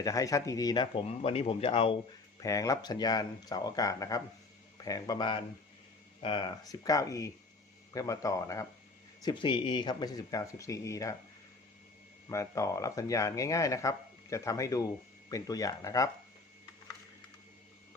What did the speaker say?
จะให้ชัดดีๆนะวันนี้ผมจะเอาแผงรับสัญญาณเสาอากาศนะครับ แผงประมาณ 19e เพื่อมาต่อนะครับ 14e ครับไม่ใช่ 19 14e นะครับ มาต่อรับสัญญาณง่าย ๆนะครับ จะทำให้ดูเป็นตัวอย่างนะครับ